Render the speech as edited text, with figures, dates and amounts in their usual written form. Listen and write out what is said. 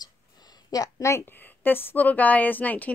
Yeah, this little guy is 19.